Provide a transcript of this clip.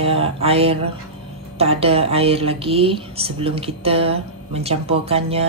Air tak ada air lagi sebelum kita mencampurkannya.